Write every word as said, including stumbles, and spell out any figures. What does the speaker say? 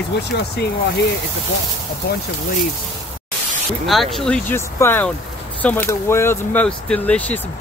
What you are seeing right here is a, bu- a bunch of leaves. We actually just found some of the world's most delicious.